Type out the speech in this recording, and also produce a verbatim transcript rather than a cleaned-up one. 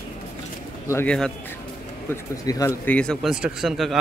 लगे हाथ कुछ कुछ दिखा लेते हैं। ये सब कंस्ट्रक्शन का काम।